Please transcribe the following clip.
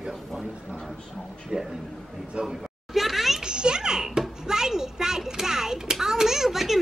Got one time. Yeah, and he told me. I'm Shimmer. Slide me side to side. I'll move like a